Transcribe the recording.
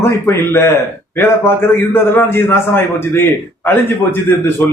இப்ப இல்ல, வேலை பார்க்கறது இருந்ததெல்லாம் நாசமாகி போச்சுது, அழிஞ்சு போச்சுது என்று சொல்லி.